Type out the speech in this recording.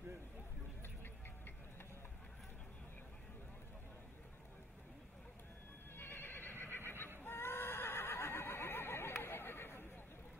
(no speech)